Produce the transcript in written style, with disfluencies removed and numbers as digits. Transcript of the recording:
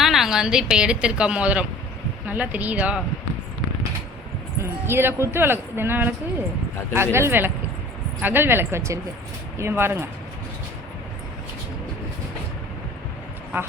நாங்கள் வந்து இப்போ எடுத்திருக்க மோதிரம் நல்லா தெரியுதா? இதில் குத்து விளக்கு, இது என்ன விளக்கு? அகல் விளக்கு. அகல் விளக்கு வச்சிருக்கு. இவன் பாருங்க.